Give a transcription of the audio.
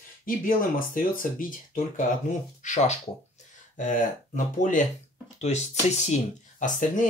И белым остается бить только одну шашку на поле, то есть c7. Остальные